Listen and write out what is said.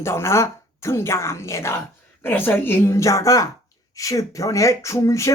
정도나 등장합니다. 그래서 인자가 시편의 중심.